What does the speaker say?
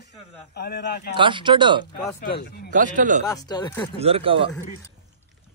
کسټرډ. کاسټل. کسټل. کاسټل. زر کوا.